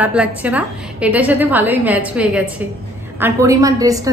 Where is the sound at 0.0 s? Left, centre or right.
Centre.